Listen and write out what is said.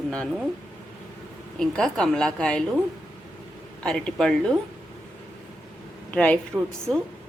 ఇంకా కమలాకాయలు, అరటిపళ్ళు, dry fruits.